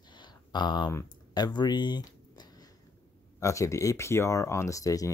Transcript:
The APR on the staking